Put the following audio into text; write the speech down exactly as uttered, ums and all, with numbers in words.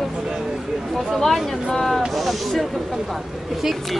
Посилання на, ну, там, ссылки ВКонтакте.